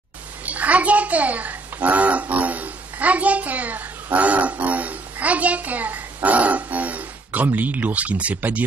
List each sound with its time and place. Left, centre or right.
0.5 s a child's voice: centre